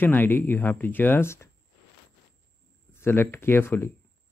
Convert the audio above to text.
ID you have to just select carefully.